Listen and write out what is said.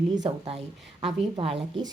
Release అవుతాయి. అవి వాళ్ళకి.